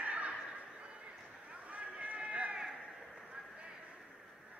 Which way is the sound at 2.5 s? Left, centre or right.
Right.